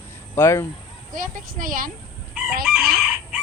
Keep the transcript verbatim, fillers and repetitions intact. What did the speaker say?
Farm. Kuya, fix na yan? Price na?